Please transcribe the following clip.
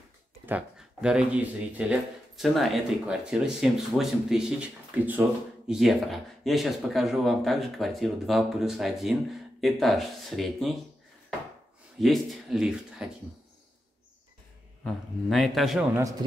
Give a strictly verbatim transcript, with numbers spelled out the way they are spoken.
Так, дорогие зрители, цена этой квартиры семьдесят восемь тысяч пятьсот евро. Я сейчас покажу вам также квартиру два плюс один, этаж средний, есть лифт один. На этаже у нас три.